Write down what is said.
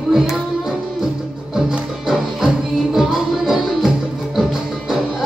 يوما حبيب عمرا.